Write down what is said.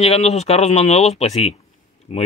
Llegando esos carros más nuevos, pues sí. Muy